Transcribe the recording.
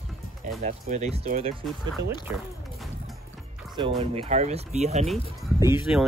And that's where they store their food for the winter. So when we harvest bee honey, they usually only